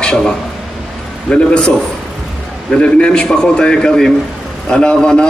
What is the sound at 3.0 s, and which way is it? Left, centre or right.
A man's voice, centre.